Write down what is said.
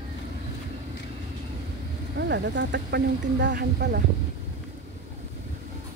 Wala, natatakpan yung tindahan pala.